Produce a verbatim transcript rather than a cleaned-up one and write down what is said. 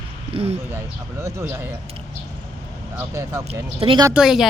อืม ตัวใหญ่เอาไปเลยตัวใหญ่อะเอาแค่เท่าแขน ตัวนี้ก็ตัวใหญ่